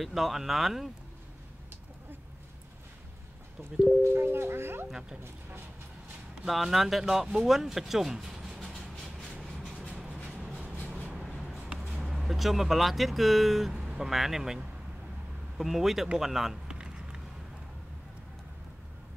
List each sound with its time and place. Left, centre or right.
0.0 s speech: centre
4.1 s speech: right
6.4 s speech: centre
7.3 s a sound: centre
9.6 s vehicle: centre
11.9 s speech: centre
16.6 s a sound: centre